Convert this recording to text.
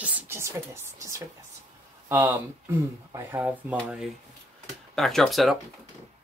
Just for this, just for this. I have my backdrop set up.